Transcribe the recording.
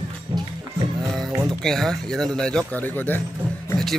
Uan dokengaha, iano donaijok garikode.